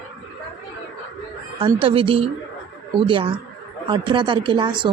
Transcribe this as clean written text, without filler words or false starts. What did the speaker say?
अंत्यविधी उद्या 18 तारखेला.